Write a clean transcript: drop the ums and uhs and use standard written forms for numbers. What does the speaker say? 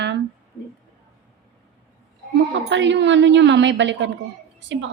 Makapal yung ano niya, mamaya balikan ko. Kasi baka